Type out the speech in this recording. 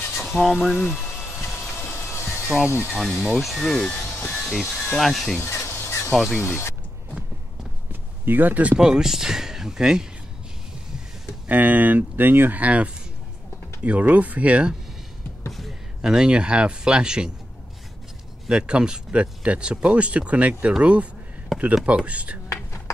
Common problem on most roofs is flashing causing leak. You got this post, okay, and then you have your roof here, and then you have flashing that's supposed to connect the roof to the post.